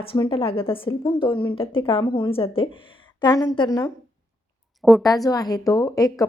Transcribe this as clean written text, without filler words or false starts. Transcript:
5 मिनटं लागत असेल, पण 2 मिनटात ते काम होऊन जाते. त्यानंतर ना ओटा जो आहे तो 1 कप.